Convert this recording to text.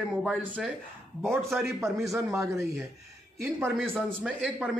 Mobile से बहुत सारी परमिशन मांग रही है। इन परमिशंस में एक परमिशन।